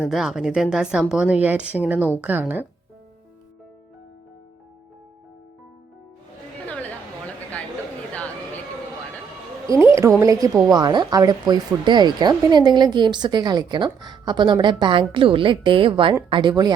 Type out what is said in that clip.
അവനിതെന്താ സംഭവം എന്ന് വിചാരിച്ചിങ്ങനെ നോക്കുകയാണ്. ഇനി റൂമിലേക്ക് പോവാണ്. അവിടെ പോയി ഫുഡ് കഴിക്കണം, പിന്നെ എന്തെങ്കിലും ഗെയിംസൊക്കെ കളിക്കണം. അപ്പോൾ നമ്മുടെ ബാംഗ്ലൂരിലെ ഡേ 1 അടിപൊളി.